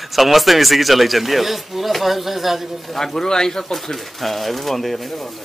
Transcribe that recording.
ସମସ୍ତେ ମିଶିକି ଚଲେଇଛନ୍ତି ଆଉ। ପୁରା 100 100 ସାହାଯ୍ୟ କରୁଛନ୍ତି। ଆଗରୁ ଆଇଁଷ କରୁଥିଲେ। ହଁ, ଏବେ ବନ୍ଦ ହେଇଗଲାଣି।